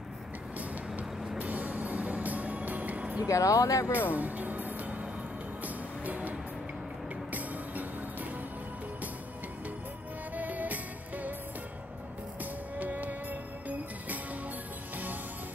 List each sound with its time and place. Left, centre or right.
1.4 s music: right
3.3 s speech: left
4.1 s music: right
6.0 s music: right
7.3 s music: right
10.3 s music: right
12.7 s music: right